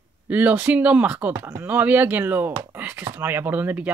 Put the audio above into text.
Los Indon mascotas. No había quien lo... Es que esto no había por dónde pillar.